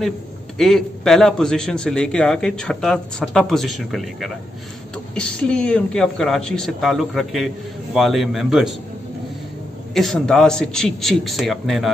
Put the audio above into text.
एक पहला पोजीशन से लेके आके छठा छठा पोजीशन पे लेकर आए। तो इसलिए उनके अब कराची से ताल्लुक़ रखे वाले मेंबर्स इस अंदाज से चीख चीख से अपने।